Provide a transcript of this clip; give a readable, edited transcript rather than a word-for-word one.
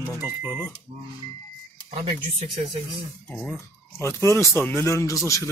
Тартып коелу. Пробег 188. Айтып бериңиз да, эмнелерин жасаш керек?